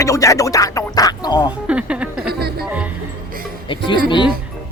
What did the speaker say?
โยจ้าโยจ้าโยจ้าต่อ Excuse me.